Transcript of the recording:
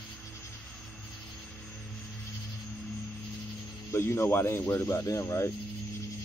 But you know why they ain't worried about them, right?